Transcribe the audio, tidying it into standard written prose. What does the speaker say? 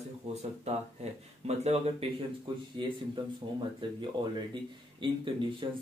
से हो सकता है। मतलब अगर पेशेंट्स को ये सिम्टम्स हो, मतलब ये already in conditions.